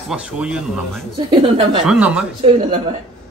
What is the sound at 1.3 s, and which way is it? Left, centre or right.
Speech, centre.